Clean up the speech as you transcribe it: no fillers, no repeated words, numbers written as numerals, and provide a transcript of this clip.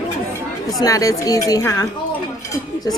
It's not as easy, huh? Just